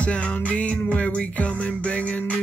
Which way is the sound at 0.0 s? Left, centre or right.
Left.